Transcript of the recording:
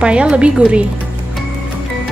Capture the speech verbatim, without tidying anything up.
Supaya lebih gurih.